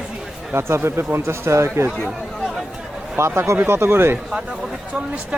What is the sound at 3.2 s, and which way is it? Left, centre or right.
Speech, right.